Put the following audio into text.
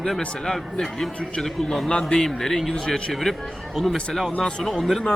Mesela ne bileyim, Türkçe'de kullanılan deyimleri İngilizceye çevirip onu mesela ondan sonra onların